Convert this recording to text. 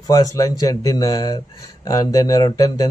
Breakfast, lunch and dinner, and then around 10,